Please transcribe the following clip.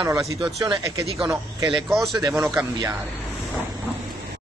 La situazione e che dicono che le cose devono cambiare.